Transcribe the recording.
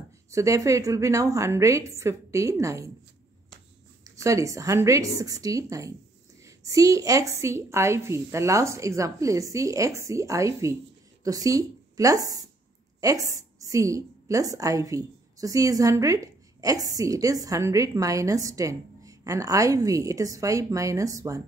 So therefore it will be now 159. Sorry, 169. CXCIV. The last example is CXCIV. So C plus XC plus IV. So C is 100, XC it is 100 minus 10, and IV it is 5 minus 1.